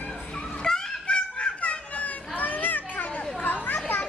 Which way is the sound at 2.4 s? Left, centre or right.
Left.